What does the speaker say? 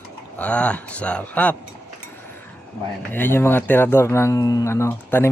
Ah, sarap. Ayan yung mga tirador ng ano, tanim.